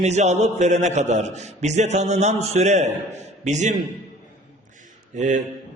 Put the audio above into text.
Alıp verene kadar bize tanınan süre bizim.